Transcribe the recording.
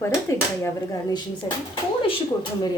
परत एकदा यावर गार्निशिंगसाठी थोडीशी कोथिंबीर.